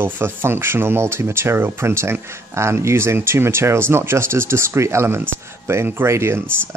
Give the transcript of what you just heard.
For functional multimaterial printing and using two materials not just as discrete elements but in gradients.